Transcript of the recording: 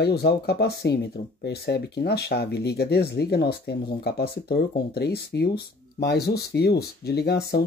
Vai usar o capacímetro. Percebe que na chave liga-desliga nós temos um capacitor com 3 fios, mais os fios de ligação